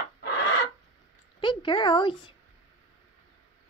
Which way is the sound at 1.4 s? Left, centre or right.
Centre.